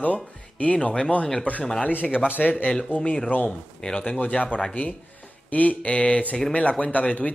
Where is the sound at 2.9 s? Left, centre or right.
Left.